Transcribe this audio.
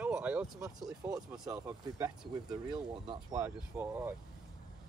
You know what? I automatically thought to myself I'd be better with the real one. That's why I just thought, oh.